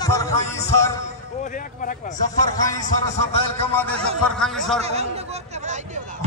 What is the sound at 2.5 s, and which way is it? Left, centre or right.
A man's voice, centre.